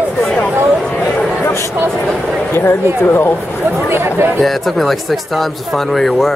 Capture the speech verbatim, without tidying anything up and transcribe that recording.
You heard me through the whole. Yeah, it took me like six times to find where you were.